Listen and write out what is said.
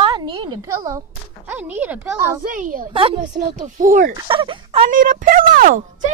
I need a pillow. I need a pillow. Isaiah, you messing up the fort. I need a pillow.